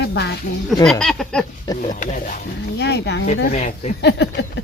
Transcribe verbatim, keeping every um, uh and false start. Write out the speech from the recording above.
บาทนี่ เออ ยายดัง ยายดังเด้อ แม่ตึก